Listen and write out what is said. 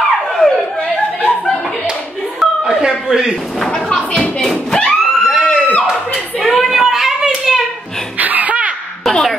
I can't breathe. I can't see anything. Yay! We want you on everything. Come on.